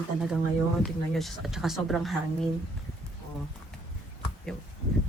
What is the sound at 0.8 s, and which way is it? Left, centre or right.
Speech, centre.